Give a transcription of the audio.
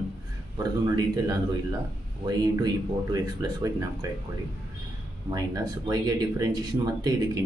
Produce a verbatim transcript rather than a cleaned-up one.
ಬರೆದು ನಡೆಯುತ್ತೆ, ಇಲ್ಲಾಂದ್ರೂ ಇಲ್ಲ. Y into e power two x plus y ಜ್ಞಾಪಕ ಇಟ್ಕೊಳ್ಳಿ. ಮೈನಸ್ ವೈಗೆ ಡಿಫ್ರೆನ್ಷಿಯೇಷನ್ ಮತ್ತೆ ಇದಕ್ಕೆ.